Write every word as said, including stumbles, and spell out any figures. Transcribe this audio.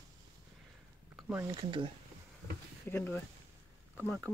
Come on, you can do it. You can do it. Come on, come on.